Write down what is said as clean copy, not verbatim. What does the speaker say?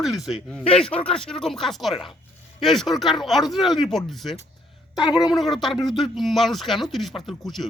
দিছে। এই সরকার সেরকম কাজ করে না। এই সরকার অরিজিনাল রিপোর্ট দিছে, তারপরে মনে করো তার বিরুদ্ধে মানুষ কেন 30% খুশি হবে?